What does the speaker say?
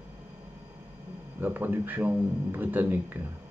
La production britannique.